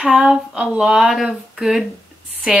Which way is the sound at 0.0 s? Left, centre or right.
Centre.